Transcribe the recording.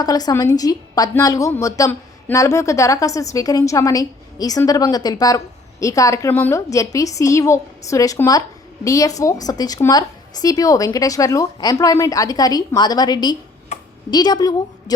శాఖలకు సంబంధించి 14, మొత్తం 41 దరఖాస్తులు స్వీకరించామని ఈ సందర్భంగా తెలిపారు. ఈ కార్యక్రమంలో ZP CEO Suresh Kumar, DFO Satish Kumar, CPO Venkateswarlu, employment అధికారి మాధవారెడ్డి, డిడబ్ల్యూఓ.